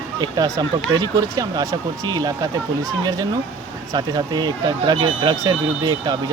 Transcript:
একটা সম্পর্ক তৈরি করেছি। আমরা আশা করছি এলাকাতে পুলিশিংয়ের জন্য সাথে সাথে একটা ড্রাগসের বিরুদ্ধে একটা অভিযান।